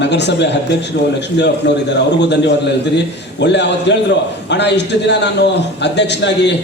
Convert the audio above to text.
ನಗರಸಭೆ ಅಧ್ಯಕ್ಷರು ಲಕ್ಷ್ಮೀದೇವಪ್ಪನವರು ಇದ್ದಾರೆ, ಅವ್ರಿಗೂ ಧನ್ಯವಾದಗಳು ಹೇಳ್ತೀನಿ. ಒಳ್ಳೆ ಅವತ್ತು ಹೇಳಿದ್ರು, ಅಣ್ಣ ಇಷ್ಟು ದಿನ ನಾನು ಅಧ್ಯಕ್ಷನಾಗಿ.